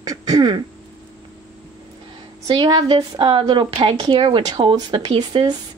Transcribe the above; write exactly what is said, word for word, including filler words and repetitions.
So you have this uh, little peg here which holds the pieces.